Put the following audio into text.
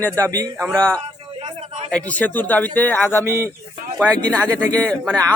দাবি, আমরা একটি সেতুর দাবিতে আগামী কয়েকদিন আগে থেকে মানে।